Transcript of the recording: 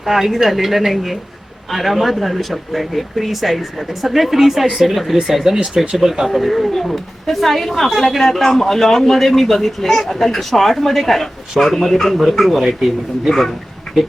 काही झालेलं नाहीये, आरामात घालू शकताय. हे फ्री साईज मध्ये, सगळे फ्री साईज. सगळे फ्री साईज आणि स्ट्रेचेबल कापड आहे. तर साहिल, मग आपल्याकडे आता लॉंग मध्ये मी बघितले, आता शॉर्ट मध्ये काय? शॉर्टमध्ये पण भरपूर व्हरायटी आहे मॅडम. हे बघा, हे.